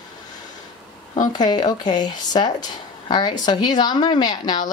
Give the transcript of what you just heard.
Okay, set. All right, so he's on my mat now.